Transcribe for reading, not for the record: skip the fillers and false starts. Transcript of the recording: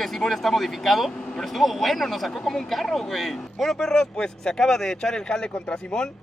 Simón está modificado, pero estuvo bueno, nos sacó como un carro, güey. Bueno, perros, pues se acaba de echar el jale contra Simón.